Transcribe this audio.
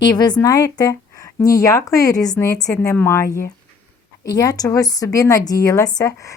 І ви знаєте, ніякої різниці немає. Я чогось собі надіялася,